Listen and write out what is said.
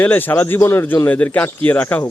জেলে সারা জীবনের জন্য এদেরকে আটকিয়ে রাখা হোক।